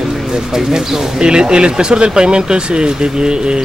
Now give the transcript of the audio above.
Del pavimento. El espesor del pavimento es de